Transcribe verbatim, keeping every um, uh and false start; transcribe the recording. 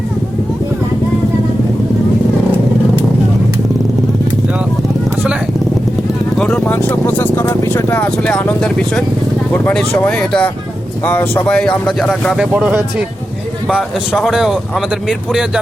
তো আসলে গরুর মাংস প্রসেস করার বিষয়টা আসলে আনন্দের বিষয় কোরবানির সময়। এটা আহ, সবাই আমরা যারা গ্রামে বড় হয়েছি বা শহরেও আমাদের মিরপুরে যারা।